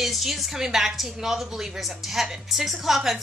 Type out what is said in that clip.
Is Jesus coming back, taking all the believers up to heaven. 6 o'clock on